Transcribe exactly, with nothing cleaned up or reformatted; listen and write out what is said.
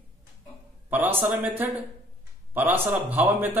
Parasara method, Parasara Bhava method.